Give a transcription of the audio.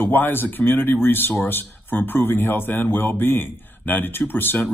The Y is a community resource for improving health and well-being. 92%